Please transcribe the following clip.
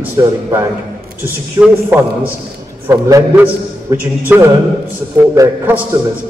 Sterling Bank to secure funds from lenders, which in turn support their customers.